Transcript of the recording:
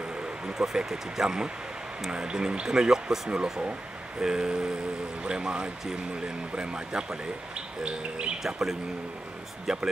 Buñ ko fekkee ci jàmm, dinañ gën a yokk suñu loxo, vraiment jéem leen vraiment jàppale ñu jàppale.